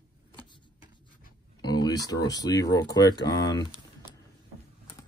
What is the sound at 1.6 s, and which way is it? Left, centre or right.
Speech, centre.